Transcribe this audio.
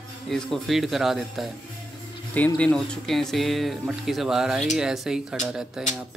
इसको फीड करा देता है। 3 दिन हो चुके हैं इसे मटकी से बाहर आए, ये ऐसे ही खड़ा रहता है यहाँ पे।